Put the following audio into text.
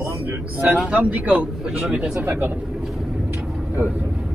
Sen tam dik al. Şunu vitese takalım. Evet.